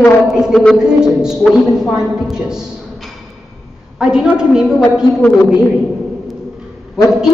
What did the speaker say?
If there were curtains or even fine pictures. I do not remember what people were wearing, what